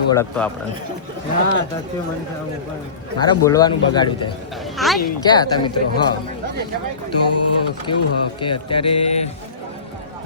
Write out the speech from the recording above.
ઓળખતો આપણને. મારે બોલવાનું બગાડ્યું થાય. ક્યાં હતા મિત્રો? હા, તો કેવું હ કે અત્યારે.